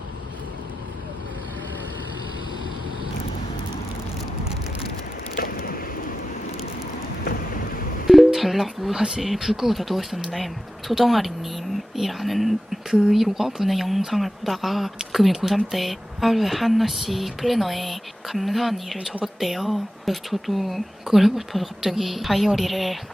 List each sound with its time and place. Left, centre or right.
8.0 s music: centre
9.0 s speech: centre
9.2 s speech: centre